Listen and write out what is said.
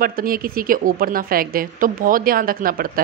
बर्तन ये किसी के ऊपर ना फेंक दें, तो बहुत ध्यान रखना पड़ता है।